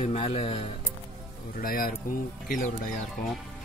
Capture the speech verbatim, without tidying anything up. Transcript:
மேலே ஒரு டயா இருக்கும், கீழே ஒரு டயா இருக்கும்.